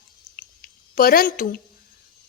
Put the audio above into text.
परंतु.